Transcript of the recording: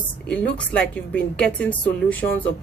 It looks like you've been getting solutions.